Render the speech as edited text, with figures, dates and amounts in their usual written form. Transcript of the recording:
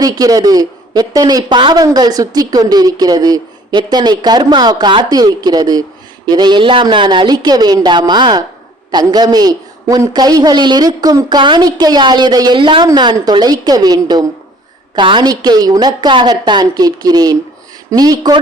இருக்கிறது, எத்தனை பாவங்கள் சுற்றி கொண்டிருக்கிறது, எத்தனை கர்மா காத்திருக்கிறது. இதையெல்லாம் நான் அழிக்க வேண்டாமா? தங்கமே, உன் கைகளில் இருக்கும் காணிக்கையால் இதையெல்லாம் நான் தொலைக்க வேண்டும். காணிக்கை உனக்காகத்தான் கேட்கிறேன். நீ.